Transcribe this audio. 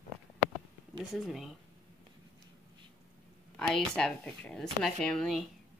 This is me. I used to have a picture. This is my family.